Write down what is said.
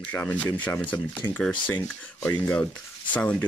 Shaman, Doom Shaman, summon Tinker, Sink, or you can go Silent Doom.